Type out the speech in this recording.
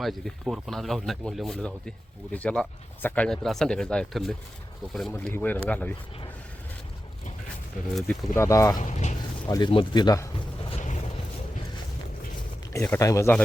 पाहिजे ते पोर पण आज घावली नाही म्हणलं, म्हणलं राहू दे, उद्याच्याला सकाळी नाही तर आज संध्याकाळी जायचं ठरलं. तोपर्यंत म्हटलं ही वैरण घालावी. तर दीपक दादा आले मदतीला. एका टायमात झाला.